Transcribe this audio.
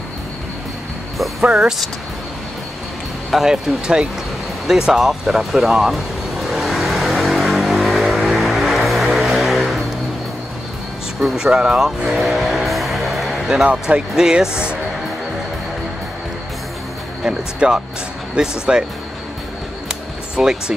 But first, I have to take this off that I put on. Screws right off. Then I'll take this, and it's got, this is that flexi